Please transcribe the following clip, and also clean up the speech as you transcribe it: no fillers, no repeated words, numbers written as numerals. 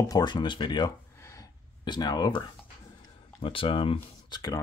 Portion of this video is now over. Let's get on.